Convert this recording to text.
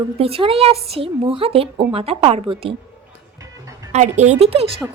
পেছনেই আসছে মহাদেব ও মাতা পার্বতী। আর এইদিকে সকল।